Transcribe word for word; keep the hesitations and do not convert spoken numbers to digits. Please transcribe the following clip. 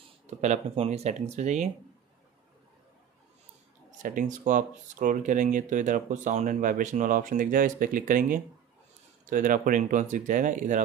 तो पहले अपने फ़ोन की सेटिंग्स पे जाइए। सेटिंग्स को आप स्क्रॉल करेंगे तो इधर आपको sound and vibration वाला ऑप्शन दिख जाएगा, इस पर क्लिक करेंगे तो इधर आपको रिंगटोन्स दिख जाएगा। इधर।